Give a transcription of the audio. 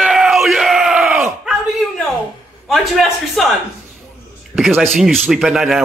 Hell yeah! How do you know? Why don't you ask your son? Because I seen you sleep at night and I